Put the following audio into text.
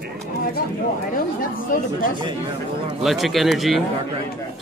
Oh, I got no items? That's so depressing. Electric Energy.